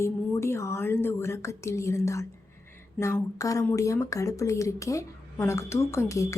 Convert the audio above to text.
மூடி ஆழ்ந்த உறக்கத்தில் இருந்தாள். நான் உட்கார முடியாமல் கடுப்பில் இருக்கேன், உனக்கு தூக்கம் கேட்குதா?